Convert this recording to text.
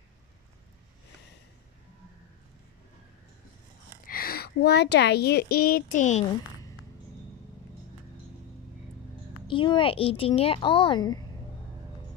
What are you eating? You are eating your own.